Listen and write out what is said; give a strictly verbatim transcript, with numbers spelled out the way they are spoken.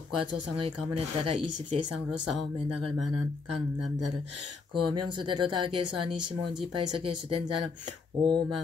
과 조상의 가문에 따라 이십 세 이상으로 싸움에 나갈 만한 각 남자를 그 명수대로 다 계수하니 시므온 지파에서 계수된 자는 오만.